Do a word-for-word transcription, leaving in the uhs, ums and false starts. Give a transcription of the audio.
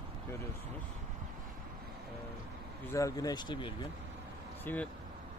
Görüyorsunuz. Ee, güzel güneşli bir gün. Şimdi.